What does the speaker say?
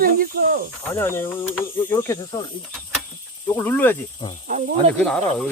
있어. 아니, 요렇게 돼서 요걸 눌러야지. 아니, 그건 알아.